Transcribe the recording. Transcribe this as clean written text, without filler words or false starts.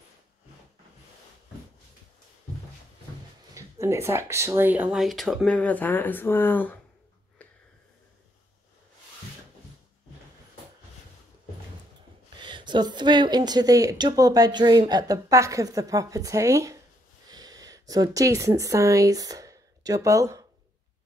And it's actually a light up mirror that as well. So through into the double bedroom at the back of the property. So decent size double.